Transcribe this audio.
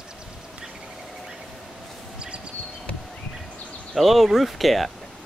Hello, roof cat.